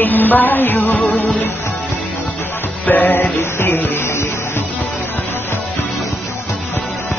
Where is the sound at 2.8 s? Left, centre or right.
Left.